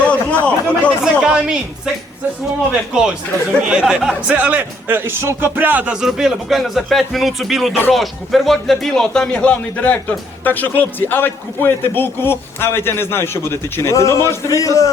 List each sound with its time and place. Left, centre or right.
0.0 s speech: centre
1.0 s a woman's voice: centre
2.9 s a woman's voice: centre; by 5.5 s right
5.5 s a man's voice: right; by 14.8 s left